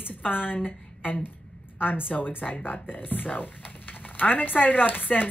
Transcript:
Fun, and I'm so excited about this. So I'm excited about the scent.